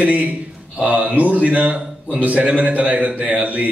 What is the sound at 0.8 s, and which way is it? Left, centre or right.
Speech, right.